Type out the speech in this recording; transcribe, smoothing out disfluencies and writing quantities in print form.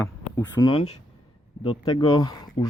Usunąć. Do tego.